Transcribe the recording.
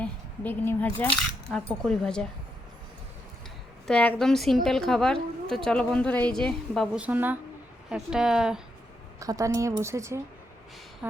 বেগনি ভাজা আর পকোড়ি ভাজা। তো একদম সিম্পল খাবার। তো চলো বন্ধুরা, এই যে বাবুসোনা একটা খাতা নিয়ে বসেছে।